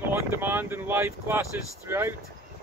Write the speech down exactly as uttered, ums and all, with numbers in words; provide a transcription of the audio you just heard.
On demand and live classes throughout.